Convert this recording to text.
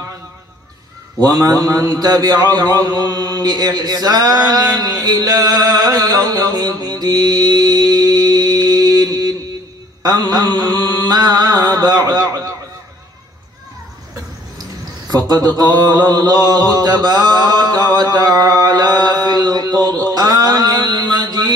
ومن تبعهم بإحسان إلى يوم الدين. أما بعد، فقد قال الله تبارك وتعالى في القرآن المجيد.